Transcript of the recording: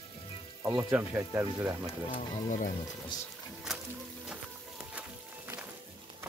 Allah cəm şəhidlərimizə rəhmət eləsin. Allah rəhmət eləsin.